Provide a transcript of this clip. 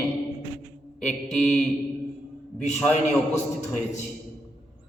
একটি বিষয় নিয়ে উপস্থিত হয়েছি।